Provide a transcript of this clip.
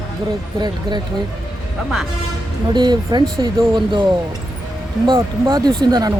Great, great, great, great. ನೋಡಿ friends, ಇದು ಒಂದು ತುಂಬ ತುಂಬ ದಿವಸದಿಂದ ನಾನು.